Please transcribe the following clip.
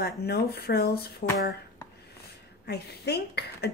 But No Frills for, I think,